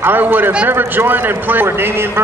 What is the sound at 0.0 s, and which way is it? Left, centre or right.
A man's voice, right.